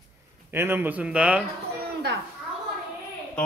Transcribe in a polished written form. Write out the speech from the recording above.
얘는 무슨 닭? 똥닭.